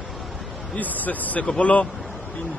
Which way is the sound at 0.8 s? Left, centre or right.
Left.